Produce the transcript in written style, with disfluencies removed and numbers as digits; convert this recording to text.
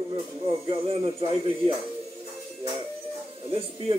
We've got a learner driver here. Yeah. And this beer.